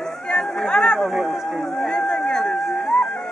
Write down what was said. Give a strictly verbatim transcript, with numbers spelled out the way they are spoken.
Nereden gelirdi?